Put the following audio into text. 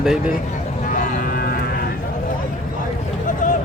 দেই।